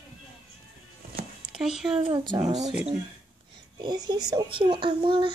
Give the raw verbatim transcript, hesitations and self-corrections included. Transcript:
Can I have a No, doll? sweetie. Is he so cute? I wanna.